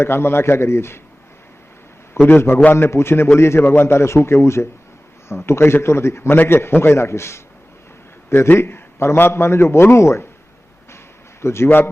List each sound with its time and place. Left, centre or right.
0.0 s a man's voice: left
2.2 s a man's voice: left
11.4 s a man's voice: left